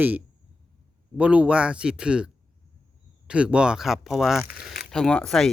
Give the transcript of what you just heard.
บ่รู้ว่าสิถืกบ่ครับ เพราะว่าเฒ่าเงาะใช้